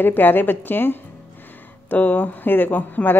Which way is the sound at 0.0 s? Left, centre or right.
Left.